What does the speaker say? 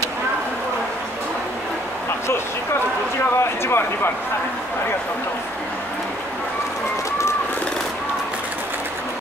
あ、そうです。新幹線こちらが1番、2番ですね。ありがとうございます。